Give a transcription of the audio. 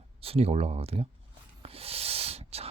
순위가 올라가거든요. 자,